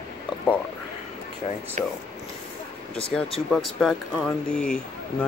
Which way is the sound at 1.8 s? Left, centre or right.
Right.